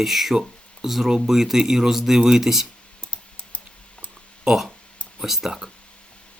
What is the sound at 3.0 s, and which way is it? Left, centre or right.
Typing, left.